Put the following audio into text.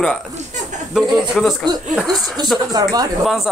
どうですか、どうですか。後ろから回れば。バンさ。